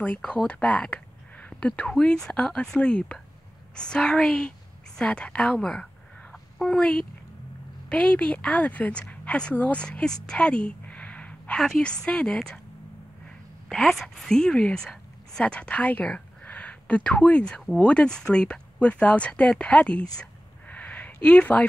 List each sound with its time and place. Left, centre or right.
0.0 s a woman's voice: centre
13.7 s a woman's voice: centre
20.2 s a sound: centre